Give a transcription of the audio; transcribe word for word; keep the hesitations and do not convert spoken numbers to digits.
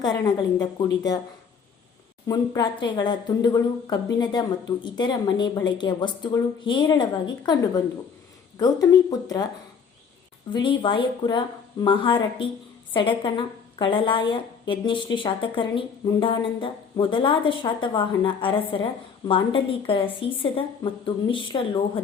ಅಲಂಕರಣಗಳಿಂದ ಕೂಡಿದ ಮುನ್ಪಾತ್ರೆಗಳ ತುಂಡುಗಳು, ಕಬ್ಬಿಣದ ಮತ್ತು ಇತರ ಮನೆ ಬಳಕೆಯ ವಸ್ತುಗಳು ಹೇರಳವಾಗಿ ಕಂಡುಬಂದವು. ಗೌತಮೀಪುತ್ರ ವಿಳಿವಾಯಕುರ, ಮಹಾರಠಿ, ಸಡಕನ, ಕಳಲಾಯ, ಯಜ್ಞಶ್ರೀ ಶಾತಕರ್ಣಿ, ಮುಂಡಾನಂದ ಮೊದಲಾದ ಶಾತವಾಹನ ಅರಸರ ಮಾಂಡಲಿಕರ ಸೀಸದ ಮತ್ತು ಮಿಶ್ರ ಲೋಹದ.